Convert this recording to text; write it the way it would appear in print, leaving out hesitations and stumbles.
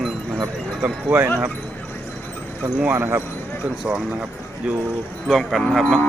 นะครับทั้งกล้วยนะครับ ทั้งงัวนะครับทั้งสองนะครับ อยู่ร่วมกันนะครับเนาะ